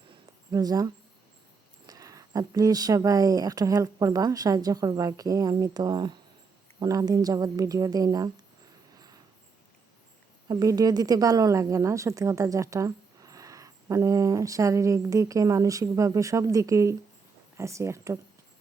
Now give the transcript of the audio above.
রোজা। আর প্লিজ সবাই একটু হেল্প করবা, সাহায্য করবা কি। আমি তো অনেকদিন যাবৎ ভিডিও দেই না, ভিডিও দিতে ভালো লাগে না সত্যি কথা যেটা, মানে শারীরিক দিকে মানসিকভাবে সব দিকেই আছি একটু।